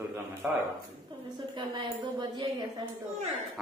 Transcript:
Shoot करना है, 2 बजे गया, 2:30।